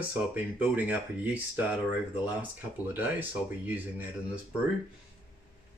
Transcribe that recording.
So I've been building up a yeast starter over the last couple of days, so I'll be using that in this brew.